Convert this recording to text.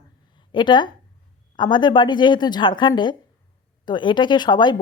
এটা আমাদের বাড়ি যেহেতু ঝাড়খণ্ডে, তো এটাকে সবাই।